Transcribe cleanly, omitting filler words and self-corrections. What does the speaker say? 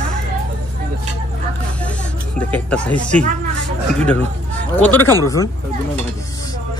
দেখে একটা চাইছি, দুইটা। কত রকম রসুন?